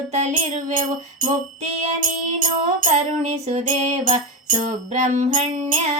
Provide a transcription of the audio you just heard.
ತಲಿರುವೆವು, ಮುಕ್ತಿಯ ನೀನು ಕರುಣಿಸು ದೇವ ಸುಬ್ರಹ್ಮಣ್ಯ.